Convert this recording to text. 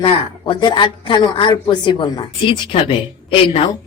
না, ওদের আটকানো আর পসিবল না। চিজ খাবে? এই নাও।